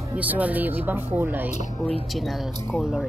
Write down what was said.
Usually, yung ibang kulay, original color.